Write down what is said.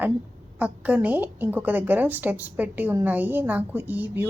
And పక్కనే ఇంకొక దగ్గర స్టెప్స్ పెట్టి ఉన్నాయి. నాకు ఈ వ్యూ.